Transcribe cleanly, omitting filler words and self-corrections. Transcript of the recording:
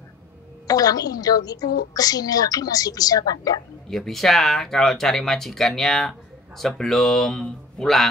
pulang Indo gitu, kesini lagi masih bisa apa enggak? Ya bisa, kalau cari majikannya sebelum pulang.